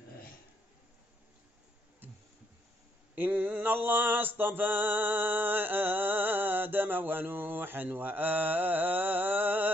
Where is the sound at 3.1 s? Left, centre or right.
Right.